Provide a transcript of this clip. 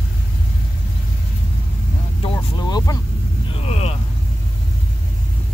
That door flew open. Ugh.